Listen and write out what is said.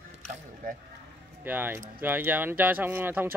Sống thì ok. Rồi, rồi giờ anh cho xong thông số.